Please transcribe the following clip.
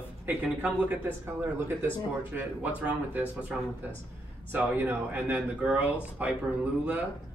Hey, can you come look at this color? Look at this portrait. What's wrong with this? What's wrong with this? So, you know, and then the girls, Piper and Lula.